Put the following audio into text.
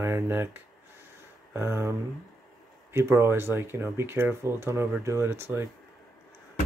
Iron Neck. People are always like, you know, be careful, don't overdo it. It's like,